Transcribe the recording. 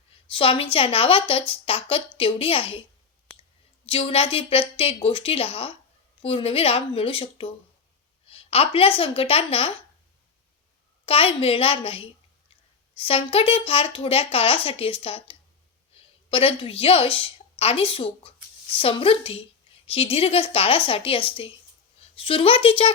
स्वामींच्या नावातच ताकद तेवढी आहे. जीवनातील प्रत्येक गोष्टीला पूर्णविराम मिळू शकतो. आपल्या संकटांना काय मिळणार नाही. संकटे फार थोड्या काळासाठी असतात, परंतु यश आणि सुख, समृद्धी ही दीर्घ काळासाठी असते. सुरुवातीच्या.